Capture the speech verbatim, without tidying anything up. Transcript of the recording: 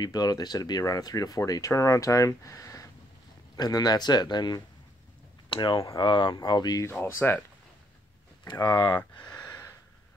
Rebuild it. They said it'd be around a three to four day turnaround time, and then that's it. Then, you know, um, I'll be all set. Uh,